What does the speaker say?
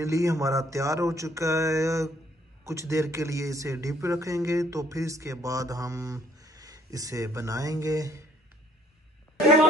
लिए हमारा तैयार हो चुका है। कुछ देर के लिए इसे डीप रखेंगे तो फिर इसके बाद हम इसे बनाएंगे।